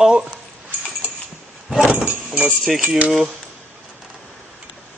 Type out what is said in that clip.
Out. And let's take you.